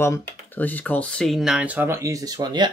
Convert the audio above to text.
So this is called Scene 9, so I've not used this one yet.